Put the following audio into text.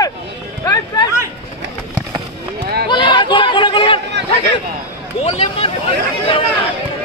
গোলে গোলে গোলে।